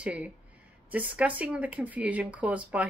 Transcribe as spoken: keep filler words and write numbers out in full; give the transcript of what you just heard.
Two. Discussing the confusion caused by